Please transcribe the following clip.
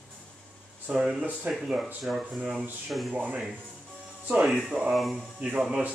So let's take a look so I can show you what I mean. So you've got a nice